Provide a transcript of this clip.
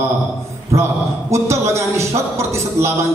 र उक्त लगानी 100% लाभांश।